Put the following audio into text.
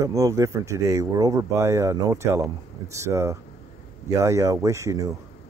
Something a little different today. We're over by No Tell 'Em. It's Yaya Wishinu.